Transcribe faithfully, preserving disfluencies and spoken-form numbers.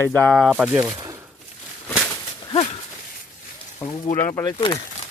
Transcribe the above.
Da pader. Ha, magugulang na pala ito eh.